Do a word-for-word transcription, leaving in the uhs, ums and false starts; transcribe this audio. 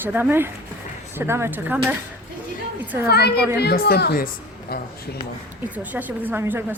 Siadamy, siadamy, czekamy. I co ja wam powiem? Następny jest. A, siódma. I cóż, ja się będę z wami żegnać.